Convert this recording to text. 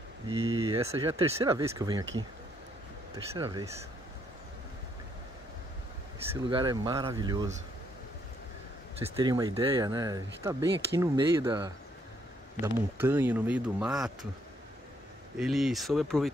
E essa já é a terceira vez que eu venho aqui. Terceira vez. Esse lugar é maravilhoso. Pra vocês terem uma ideia, né? A gente tá bem aqui no meio da montanha, no meio do mato. Ele soube aproveitar.